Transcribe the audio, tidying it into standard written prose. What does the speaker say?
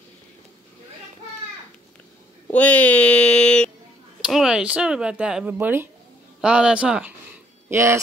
Wait. Alright, sorry about that, everybody. Oh, that's hot. Yes.